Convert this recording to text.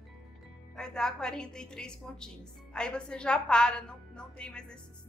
Vai dar 43 pontinhos. Aí você já para, não tem mais necessidade.